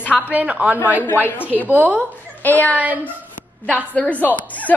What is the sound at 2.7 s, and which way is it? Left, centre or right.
Speech, centre.